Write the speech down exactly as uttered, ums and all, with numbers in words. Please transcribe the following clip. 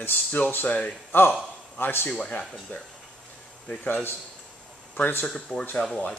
And still say, oh, I see what happened there. Because printed circuit boards have a life.